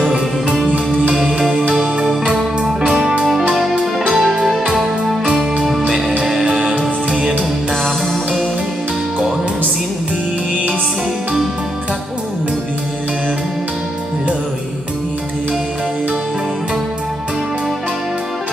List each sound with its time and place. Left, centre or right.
1.5 s music: right
2.9 s music: centre